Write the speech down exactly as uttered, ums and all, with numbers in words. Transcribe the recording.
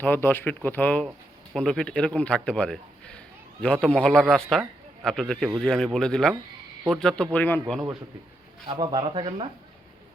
কোথাও দশ ফিট, কোথাও পনেরো ফিট এরকম থাকতে পারে। যেহেতু মহল্লার রাস্তা, আপনাদেরকে বুঝিয়ে আমি বলে দিলাম। পর্যাপ্ত পরিমাণ ঘনবসতি। আবার ভাড়া থাকেন না?